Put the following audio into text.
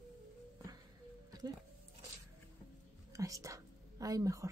Ahí está, ahí mejor.